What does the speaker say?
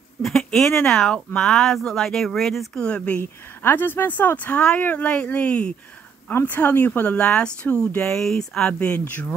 In and out. My eyes look like they red as could be. I just been so tired lately. I'm telling you, for the last 2 days, I've been